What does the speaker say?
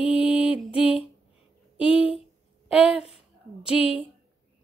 D E F G.